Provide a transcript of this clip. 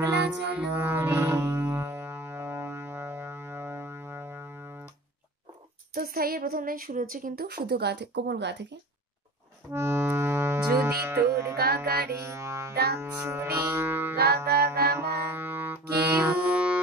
চলো রে। তো স্থায়ীর প্রথম লাইন শুরু হচ্ছে কিন্তু শুদ্ধ গা থেকে, কোমল গা থেকে। যদি তোর গাগারে ডাক শুনে গা গা গা মা কেউ।